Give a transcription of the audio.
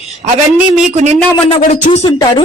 అవన్నీ మీకు నిన్న మొన్న కూడా చూసుంటారు.